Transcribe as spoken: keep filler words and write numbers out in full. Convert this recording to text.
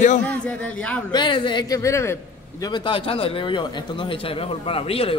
Del diablo. Espérese, es que míreme, yo me estaba echando y le digo yo, esto no se echa de mejor para brillo, le digo.